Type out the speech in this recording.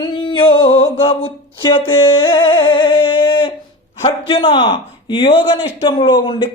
యోగ ఉచ్యతే. అర్జున, యోగనిష్టంలో ఉండి.